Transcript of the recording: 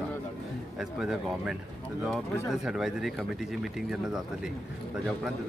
As per the government. ताजो business advisory कमिटीची meeting जेन्ना जातली ताज्या उपरांत.